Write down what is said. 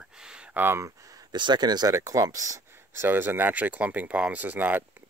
The second is that it clumps. So there's a naturally clumping palm. This is not